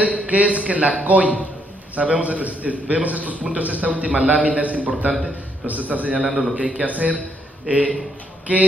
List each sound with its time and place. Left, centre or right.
0.3 s a man's voice: right
6.2 s a man's voice: centre
6.5 s a man's voice: right